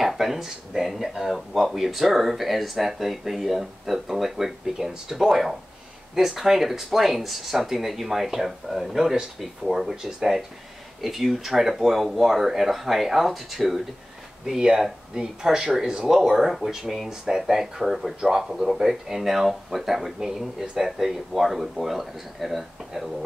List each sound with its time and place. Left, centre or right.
0.0 s speech: centre